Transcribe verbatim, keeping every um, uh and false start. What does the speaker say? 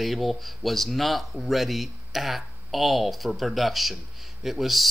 Was not ready at all for production. It was.